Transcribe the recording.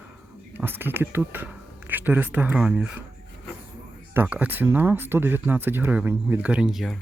А скільки тут? 400 грамів. Так, а ціна 119 гривень від Garnier.